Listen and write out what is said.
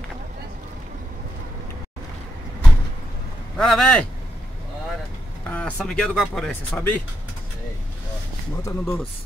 Bora, véi! Bora. Ah, São Miguel do Guaporé, você sabe? Sei. Bota no doce.